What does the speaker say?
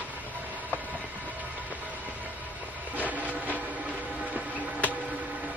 (no speech)